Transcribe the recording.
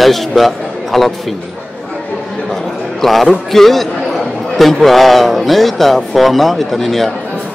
Ba halot fini. Klaru ke tempu ne'e ita fó ona ita-nia